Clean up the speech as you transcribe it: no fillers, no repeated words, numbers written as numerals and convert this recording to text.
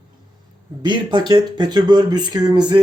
Bir paket petibör bisküvimizi